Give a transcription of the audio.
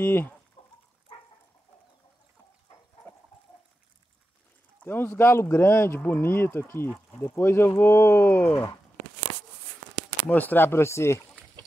Tem uns galos grandes, bonitos aqui. Depois eu vou mostrar pra você.